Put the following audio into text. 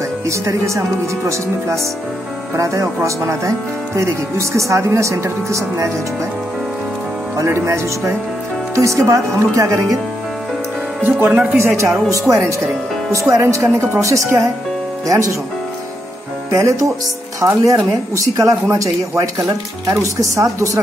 इसी तरीके से हम लोग इजी प्रोसेस में फ्लैश बनाता है और क्रॉस बनाता है। तो ये देखिए उसके साथ भी ना सेंटर पीस के साथ मैच हो चुका है, ऑलरेडी मैच हो चुका है। तो इसके बाद हम लोग क्या करेंगे, जो कॉर्नर पीस है चारों उसको अरेंज करेंगे। उसको अरेंज करने का प्रोसेस क्या है, ध्यान से सुनो। पहले तो थर्ड लेयर में उसी कलर होना चाहिए, व्हाइट कलर, और उसके साथ दूसरा।